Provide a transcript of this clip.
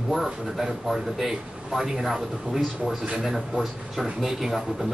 Were for the better part of the day, fighting it out with the police forces, and then, of course, sort of making up with the